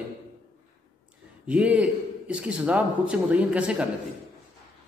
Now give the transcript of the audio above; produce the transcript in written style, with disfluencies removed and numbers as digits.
ये इसकी सज़ा हम खुद से मुतय्यन कैसे कर लेते हैं?